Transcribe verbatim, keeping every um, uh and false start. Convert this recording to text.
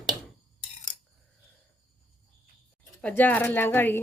അപ്പം ജാറെല്ലാം കഴുകി.